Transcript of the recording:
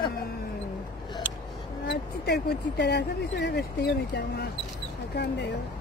あっち行ったりこっち行ったり遊びそうやしてヨネちゃんはあかんだよ。